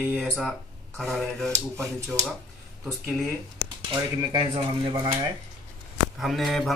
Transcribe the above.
ये ऐसा खड़ा रहेगा, ऊपर नीचे होगा। तो उसके लिए और एक मैकेनिज्म हमने बनाया है। हमने।